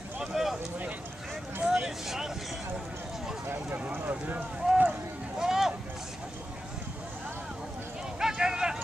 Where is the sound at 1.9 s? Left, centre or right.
Centre.